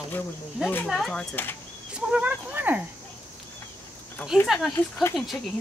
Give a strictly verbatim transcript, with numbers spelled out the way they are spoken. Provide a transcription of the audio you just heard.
Where we move? Where we move the No, you're not. car to? Just move it around the corner. Okay. He's not gonna. He's cooking chicken. He's